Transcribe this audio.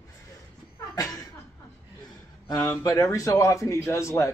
But every so often he does let